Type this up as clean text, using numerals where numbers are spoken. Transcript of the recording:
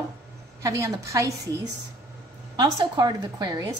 Heavy on the Pisces. Also card of Aquarius.